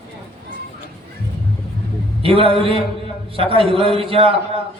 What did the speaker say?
हिवराविरी शाखा हिवराविरीच्या.